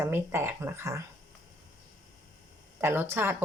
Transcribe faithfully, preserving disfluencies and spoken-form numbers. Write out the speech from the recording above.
จะไม่แตกนะคะ แต่รสชาติ